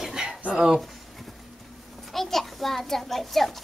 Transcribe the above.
Uh-oh. I got water myself.